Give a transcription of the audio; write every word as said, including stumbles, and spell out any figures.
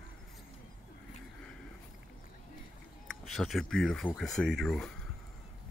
Such a beautiful cathedral.